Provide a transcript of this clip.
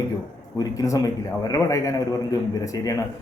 ഒരിക്കലും സമ്മതിക്കില്ല. അവരുടെ പടം അവർ പറയും ഗംഭീര ശരിയാണ്.